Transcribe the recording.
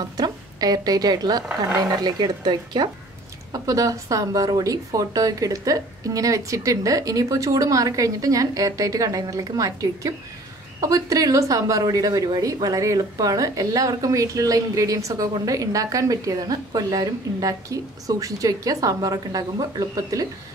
മാത്രം air tight ആയിട്ടുള്ള കണ്ടെയ്നറിലേക്ക് എടുത്ത് വയ്ക്കുക. അപ്പോൾ ഇതാ സാമ്പാർ പൊടി ഫോട്ടോ ഒക്കെ എടുത്ത് ഇങ്ങനെ വെച്ചിട്ടുണ്ട്. ഇനിയിപ്പോൾ ചൂട് മാറിക്കഴിഞ്ഞിട്ട് ഞാൻ എയർ ടൈറ്റ് കണ്ടെയ്നറിലേക്ക് മാറ്റി വയ്ക്കും. അപ്പോൾ ഇത്രയേ ഉള്ളൂ സാമ്പാർ പൊടിയുടെ പരിപാടി. വളരെ എളുപ്പമാണ്, എല്ലാവർക്കും വീട്ടിലുള്ള ഇൻഗ്രീഡിയൻസ് ഒക്കെ കൊണ്ട് ഉണ്ടാക്കാൻ പറ്റിയതാണ്. അപ്പോൾ എല്ലാവരും ഉണ്ടാക്കി സൂക്ഷിച്ച് വയ്ക്കുക. സാമ്പാറൊക്കെ ഉണ്ടാക്കുമ്പോൾ എളുപ്പത്തിൽ.